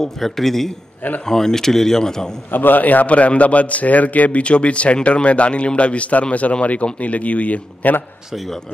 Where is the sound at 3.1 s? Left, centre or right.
Left.